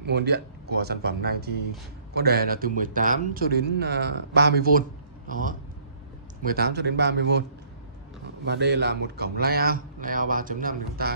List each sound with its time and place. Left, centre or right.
0.0 s speech: right
8.5 s speech: right